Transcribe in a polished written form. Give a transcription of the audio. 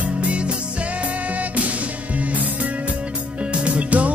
Needs a second chance. But don't.